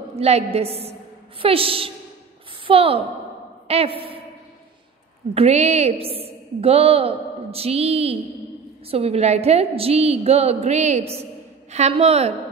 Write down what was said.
Like this. Fish, F, F. Grapes, G, G. So we will write here G, G, grapes. Hammer.